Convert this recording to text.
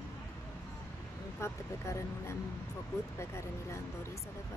Fapte pe care nu le-am făcut, pe care ni le-am dorit să le facem.